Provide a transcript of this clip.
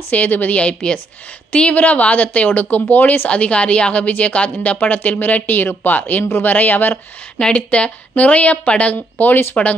Sethupathi IPS. தீவிரவாதத்தை ஒடுக்கும் police அதிகாரியாக விஜயகாந்த் இந்த படத்தில் மிரட்டியிருப்பார். இன்று வரை அவர் நடித்த நிறைய போலீஸ் படங்கள்.